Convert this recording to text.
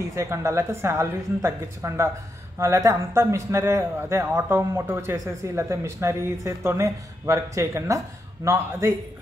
తీసేయకుండా, లేకపోతే శాలరీస్ని తగ్గించకుండా, లేకపోతే అంతా మిషనరీ అదే ఆటోమోటివ్ చేసేసి, లేకపోతే మిషనరీస్తోనే వర్క్ చేయకుండా అదే.